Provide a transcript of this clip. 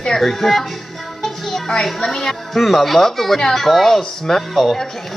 Very good. All right, let me know. I love the way the balls smell. Okay.